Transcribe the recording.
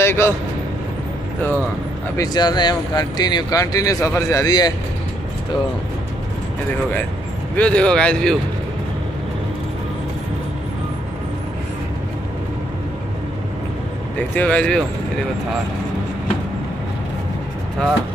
को। तो अभी चल रहे हैं हम, कंटिन्यू सफ़र जारी है। तो ये देखो गाइस व्यू, देखो गाइस व्यू, देखते हो गाइस व्यू। ये देखो थार।